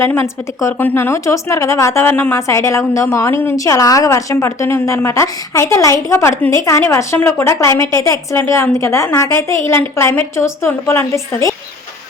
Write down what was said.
అని మనస్ఫూర్తిగా కోరుకుంటున్నాను. చూస్తున్నారు కదా వాతావరణం మా సైడ్ ఎలా ఉందో. మార్నింగ్ నుంచి అలాగ వర్షం పడుతూనే ఉందన్నమాట. అయితే లైట్గా పడుతుంది, కానీ వర్షంలో కూడా క్లైమేట్ అయితే ఎక్సలెంట్గా ఉంది కదా. నాకైతే ఇలాంటి క్లైమేట్ చూస్తూ ఉండిపోవాలనిపిస్తుంది.